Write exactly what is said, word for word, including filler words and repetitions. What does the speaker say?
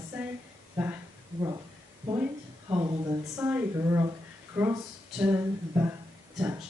Back, rock, point, hold and side rock, cross, turn, back, touch.